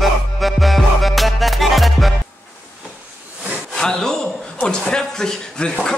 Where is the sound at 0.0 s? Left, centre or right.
Centre.